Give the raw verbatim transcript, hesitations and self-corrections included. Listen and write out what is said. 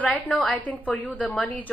Right now, I think for you the money,